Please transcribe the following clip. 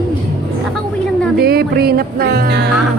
Kakauwi lang namin. Hindi, prenup na.